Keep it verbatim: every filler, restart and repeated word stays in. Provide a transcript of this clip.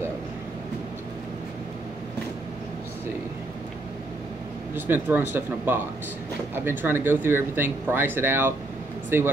So, let's see. I've just been throwing stuff in a box. I've been trying to go through everything, price it out, see what